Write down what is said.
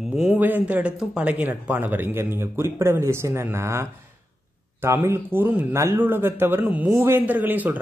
மூவேந்தரிடத்தும் பழகிய நட்பானவர். இங்க நீங்க குறிப்பிட வேண்டிய விஷயம் என்னன்னா, தமிழ் கூறும் நல்லுலகத்தவர்னு மூவேந்தர்களையும் சொல்றார்.